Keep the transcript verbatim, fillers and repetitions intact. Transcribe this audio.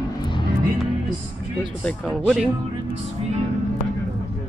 Here's what they call wooding.